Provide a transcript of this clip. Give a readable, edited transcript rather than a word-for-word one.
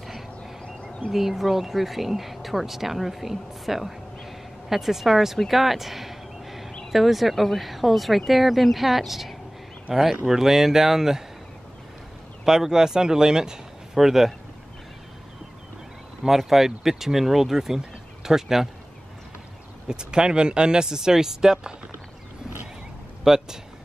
The rolled roofing, torch down roofing. So that's as far as we got. Those are over holes right there have been patched. All right, we're laying down the fiberglass underlayment for the modified bitumen rolled roofing, torch down. It's kind of an unnecessary step, but